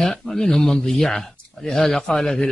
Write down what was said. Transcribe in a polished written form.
ومنهم من ضيعها. ولهذا قال في